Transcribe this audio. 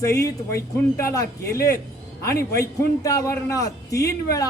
सहित वैकुंठाला गेलेत आणि वैकुंठावरनं 3 वेळा.